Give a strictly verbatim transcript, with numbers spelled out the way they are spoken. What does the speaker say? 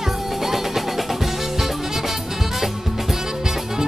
(no speech)